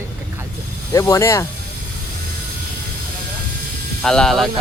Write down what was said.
ए बोन्या, आला आला.